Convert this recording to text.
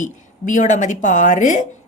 பியோட மதிப்பு 6.